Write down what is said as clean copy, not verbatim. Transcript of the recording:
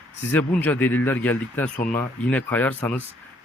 Size bunca deliller geldikten sonra yine kayarsanız.